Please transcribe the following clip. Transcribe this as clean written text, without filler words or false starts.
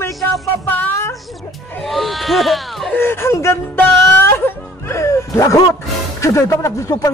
May kapa pa! Wow! Ang ganda! Lagot! Sige, dapat nagsusuper.